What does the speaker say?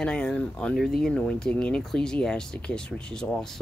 And I am under the anointing in Ecclesiasticus, which is awesome.